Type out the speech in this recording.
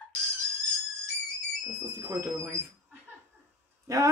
Das ist die Kröte übrigens. Ja,